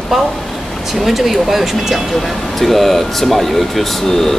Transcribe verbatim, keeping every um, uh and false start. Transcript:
包，请问这个油包有什么讲究吗？这个芝麻油就是。